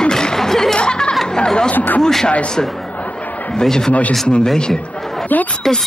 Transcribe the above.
Sieht aus wie Kuhscheiße. Welche von euch ist nun welche? Jetzt bist